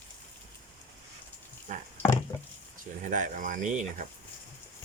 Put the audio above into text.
เฉือนให้ได้ประมาณนี้นะครับ